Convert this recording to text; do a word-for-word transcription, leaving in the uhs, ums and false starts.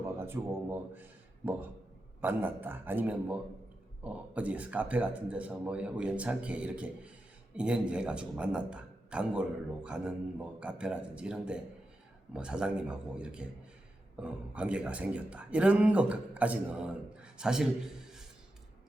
와가지고 뭐, 뭐 만났다. 아니면 뭐 어, 어디에서 카페 같은 데서 뭐 우연찮게 이렇게 인연이 돼가지고 만났다. 단골로 가는 뭐 카페라든지 이런데 뭐 사장님하고 이렇게 어, 관계가 생겼다. 이런 것까지는 사실.